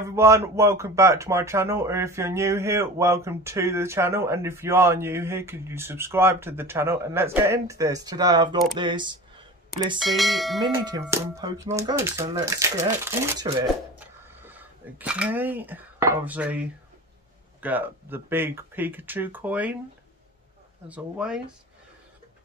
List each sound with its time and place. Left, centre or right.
0.0 s speech: centre
9.9 s speech: centre
10.6 s speech: centre
20.9 s speech: centre